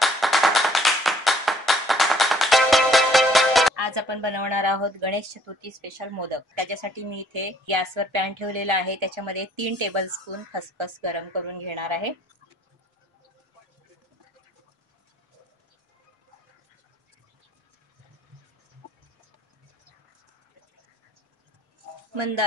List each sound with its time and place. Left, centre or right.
0.0 s clapping: centre
3.7 s a woman's voice: right
22.1 s speech: right